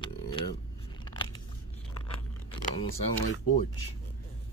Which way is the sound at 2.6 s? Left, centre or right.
Centre.